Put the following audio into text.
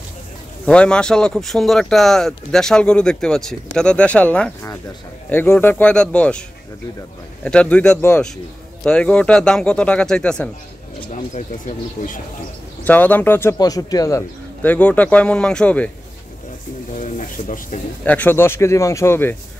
ভাই মাশাআল্লাহ, খুব সুন্দর একটা দেশাল গরু দেখতে পাচ্ছি। এটা তো দেশাল না? হ্যাঁ, দেশাল। এই গরুটার কয় দাঁত বয়স? দুই দাঁত ভাই। এটার দুই দাঁত বয়স। তো এই গরুটার দাম কত টাকা চাইতেছেন? দাম চাইতেছি আপনি 65। চাওয়া দামটা হচ্ছে 65,000। তো এই গরুটা কয় মণ মাংস হবে? আপনি ধরেন 110 কেজি। 110 কেজি মাংস হবে।